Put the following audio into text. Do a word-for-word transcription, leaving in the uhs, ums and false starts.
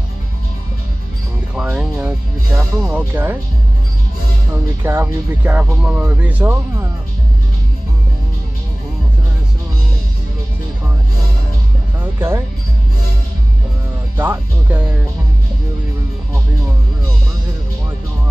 I'm declining. You have to be careful. Okay. Um, be careful. You be careful, Mama Biso. Okay. Uh, dot. Okay.